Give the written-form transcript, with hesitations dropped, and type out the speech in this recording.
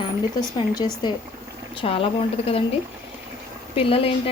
ఫ్యామిలీతో స్పెండ్ చేస్తే చాలా బాగుంటుంది కదండి. పిల్లలు ఏంటంటే.